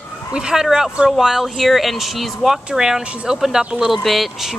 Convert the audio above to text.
We've had her out for a while here and she's walked around, she's opened up a little bit. She